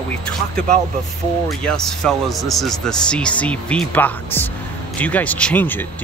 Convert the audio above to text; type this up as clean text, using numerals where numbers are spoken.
We talked about before, yes, fellas, this is the CCV box. Do you guys change it? Do